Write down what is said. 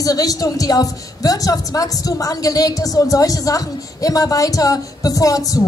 Richtung, die auf Wirtschaftswachstum angelegt ist und solche Sachen immer weiter bevorzugt.